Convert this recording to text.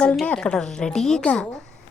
అక్కడ రెడీగా.